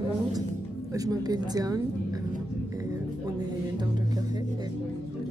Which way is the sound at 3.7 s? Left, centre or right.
Centre.